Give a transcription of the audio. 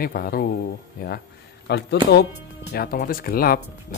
Ini baru ya. Kalau ditutup ya otomatis gelap.